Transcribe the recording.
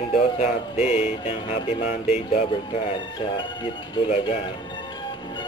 Mendoza update ang Happy Monday Dabarkads sa Eat Bulaga.